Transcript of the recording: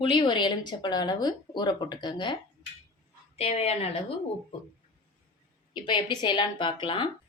புளி ஒரு எலுமிச்சப்பழம் அளவு ஊற போட்டுக்கோங்க. தேவையான அளவு உப்பு. இப்போ எப்படி செய்யலான்னு பார்க்கலாம்.